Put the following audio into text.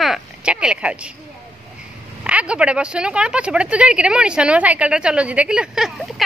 ହଁ, ଚକେଲ ଖାଉଛି। ଆଗ ପଟେ ବସୁନୁ, କ'ଣ ପଛପଟେ? ତୁ ଜାଣିକିରେ ମଣିଷ ନୁହଁ, ସାଇକେଲଟା ଚଲାଉଛି ଦେଖିଲୁ।